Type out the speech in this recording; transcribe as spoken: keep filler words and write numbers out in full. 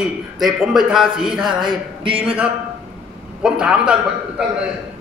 แต่ผมไปทาสีทาอะไรดีไหมครับ ผมถามท่านท่านเลย